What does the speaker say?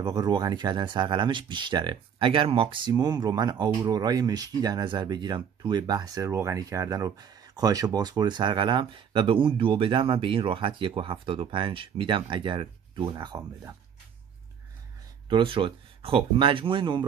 واقع روغنی کردن سرقلمش بیشتره. اگر ماکسیموم رو من آورورای مشکی در نظر بگیرم توی بحث روغنی کردن و کاهش بازخورد سرقلم و به اون 2 بدم، من به این راحت 1.75 می‌دم اگر 2 نخوام بدم. درست شد؟ خب مجموع نمره.